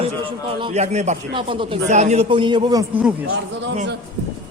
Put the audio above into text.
Proszę pana. Jak najbardziej. Ma pan do tego Za prawo. niedopełnienie obowiązków również. Bardzo dobrze.